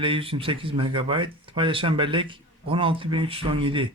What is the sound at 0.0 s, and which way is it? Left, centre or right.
Speech, centre.